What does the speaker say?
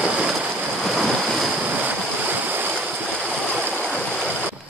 (no speech)